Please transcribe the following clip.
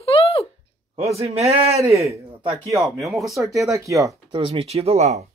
Rosemary! Tá aqui, ó. Mesmo sorteio daqui, ó. Transmitido lá, ó.